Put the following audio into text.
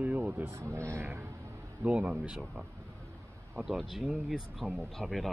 ようですね。どうなんでしょうか。あとはジンギスカンも食べら